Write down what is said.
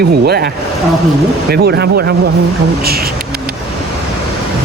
หูแหละอะ หู ไม่พูดห้ามพูดห้ามพูดห้ามพูดห้ามพูด